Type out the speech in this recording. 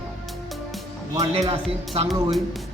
वाढलेला असेल, चांगलं होईल.